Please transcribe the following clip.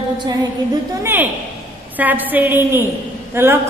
પૂછાય, કીધું તું ને સાપ સીડીની, તો લખો.